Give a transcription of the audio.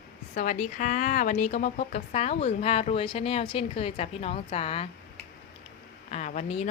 สวัสดีค่ะ วันนี้ก็มาพบกับสาวหวึงพารวย Channel เช่นเคยจ้ะพี่น้องจ๋า วันนี้